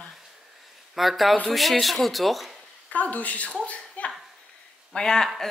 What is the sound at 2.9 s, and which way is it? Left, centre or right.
Speech, left.